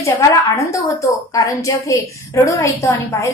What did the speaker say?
जगाला आनंद होतो, कारण जग हे रडू राहतं आणि बाहेर.